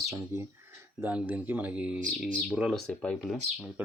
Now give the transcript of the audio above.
దానికి దీనికి మనకి ఈ బుర్రలు వస్తాయి పైపులు. ఇక్కడ.